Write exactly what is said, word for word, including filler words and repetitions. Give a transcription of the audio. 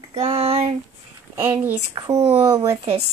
gun, and he's cool with his